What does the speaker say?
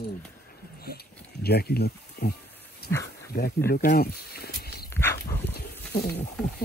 Jackie, look. Oh. Jackie, look out.